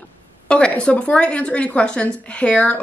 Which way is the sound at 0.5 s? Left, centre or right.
Centre.